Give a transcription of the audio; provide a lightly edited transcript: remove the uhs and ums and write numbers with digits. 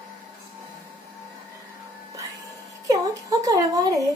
भाई क्या क्या करवा रहे।